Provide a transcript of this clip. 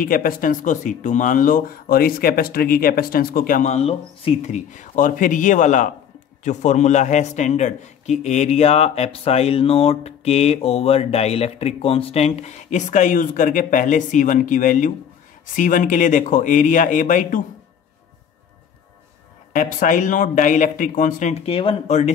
Capacitance को C2 मान लो और इस कैपेसिटर की कैपेसिटेंस को क्या मान लो, C3। और फिर ये वाला जो फॉर्मूला है स्टैंडर्ड कि area epsilon naught K over dielectric constant, इसका यूज करके पहले C1 की वैल्यू, C1 के लिए देखो area A by 2, epsilon naught dielectric constant K1 और।